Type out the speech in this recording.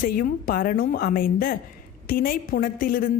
பரனும் அமைந்த தினைப்புனத்திலிருந்து.